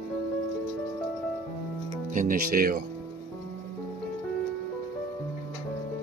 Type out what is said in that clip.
全然していいよ。